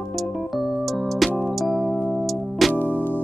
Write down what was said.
(no speech)